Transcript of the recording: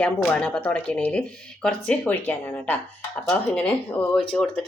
പോവാണ്. അപ്പോൾ തുടയ്ക്കണേൽ കുറച്ച് ഒഴിക്കാനാണ് കേട്ടോ. അപ്പോൾ ഇങ്ങനെ ഒഴിച്ച് കൊടുത്തിട്ട്.